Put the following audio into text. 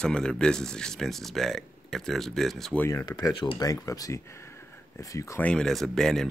Some of their business expenses back if there's a business. Well, you're in a perpetual bankruptcy. If you claim it as abandoned